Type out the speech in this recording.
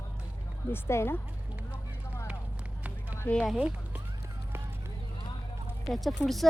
दिसतंय ना, हे आहे. त्याचं पुढचं.